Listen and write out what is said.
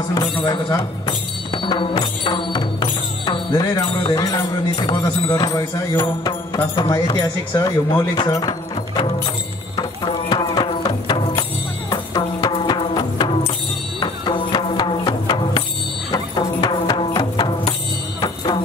गर्नुभएको छ। धेरै राम्रो नृत्य प्रदर्शन गर्नुभएको छ। यो वास्तवमा ऐतिहासिक छ, यो मौलिक छ।